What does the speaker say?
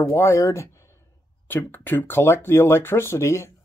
Wired to collect the electricity.